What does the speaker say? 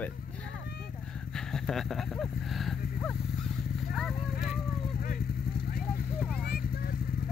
It.